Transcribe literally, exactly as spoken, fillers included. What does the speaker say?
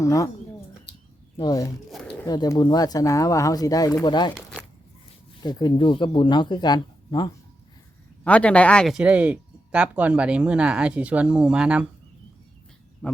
เนาะ โดย โดยแล้วแต่บุญวาสนาว่าเฮาสิได้หรือบ่ได้ ก็ขึ้นอยู่กับบุญเฮาคือกันเนาะ เอาจังใดอ้ายก็สิได้กลับก่อนบัดนี้มื้อหน้าอ้ายสิชวนหมู่มานำ